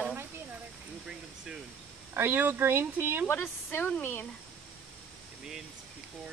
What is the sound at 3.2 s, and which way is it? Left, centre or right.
A woman's voice, left.